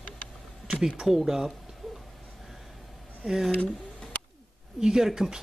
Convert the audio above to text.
to be pulled up, and you get a complete